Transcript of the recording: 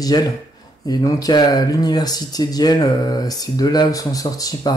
d'Yale. Et donc à l'université d'Yale, c'est de là où sont sortis par